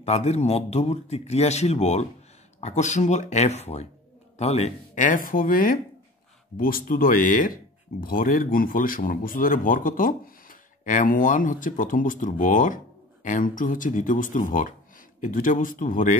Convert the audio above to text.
তাদের মধ্যবর্তী ক্রিয়াশীল বল আকর্ষণ বল এফ হয়, তাহলে এফ হবে বস্তুদ্বয়ের ভরের গুণফলের সমান। বস্তুদ্বয়ের ভর কত? M1 হচ্ছে প্রথম বস্তুর ভর, M2 হচ্ছে দ্বিতীয় বস্তুর ভর। এই দুইটা বস্তু ভরের।